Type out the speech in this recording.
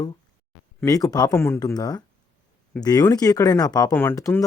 మీకు పాపం ఉంటుందా? దేవునికి ఎక్కడైనా పాపం అంటుతుందా?